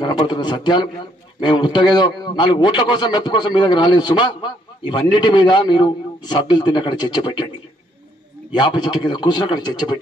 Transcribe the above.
కనపడుతున్న సత్యాలు. మేము ఉత్తగేదో 4 ఓట్ల కోసం మెప్పు కోసం మీ దగ్గర రాలేదు సుమా. ఇవన్నిటి మీద మీరు సద్దులు తిన్న అక్కడ చర్చ పెట్టండి, యాప చెట్టు కింద కూర్చుని అక్కడ చర్చ పెట్టండి.